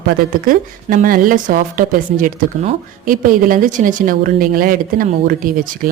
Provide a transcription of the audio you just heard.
பதத்துக்கு நம்ம நல்லா சாஃப்டாக பிசைஞ்சு எடுத்துக்கணும். இப்போ இதுலேருந்து சின்ன சின்ன உருண்டைங்களாக எடுத்து நம்ம உருட்டி வச்சுக்கலாம்.